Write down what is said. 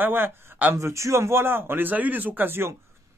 Ouais. En veux-tu, en voilà. On les a eu les occasions.